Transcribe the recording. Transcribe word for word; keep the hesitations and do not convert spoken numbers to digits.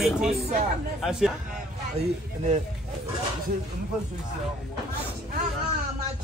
Ayi, ɛnɛ sɛ nipa nso nsia.